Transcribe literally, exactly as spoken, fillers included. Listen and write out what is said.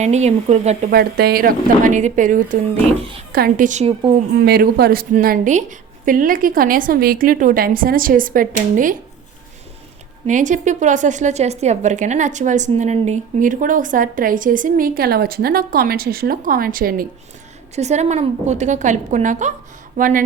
అండి. ఎముకలు గట్టిపడతాయి, రక్తం అనేది పెరుగుతుంది, కంటి చూపు మెరుగుపరుస్తుందండి. పిల్లలకి కనీసం weekly two times అయినా చేసి పెట్టండి. నేను చెప్పే ప్రాసెస్లో చేస్తే ఎవరికైనా నచ్చవలసిందేనండి. మీరు కూడా ఒకసారి ట్రై చేసి మీకు ఎలా వచ్చిందో నాకు కామెంట్ సెక్షన్లో కామెంట్ చేయండి. చూసారా, మనం పూర్తిగా కలుపుకున్నాక వన్.